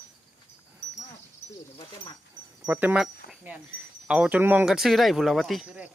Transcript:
มาซื้อนี่ว่าแต่มัก ว่าแต่มัก แม่น เอาจนมองกันซื้อได้พุ่นละวะติ ซื้อได้